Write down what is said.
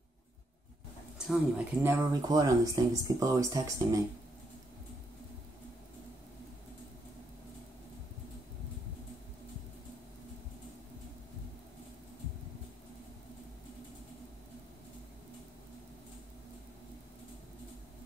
I'm telling you, I can never record on this thing because people are always texting me.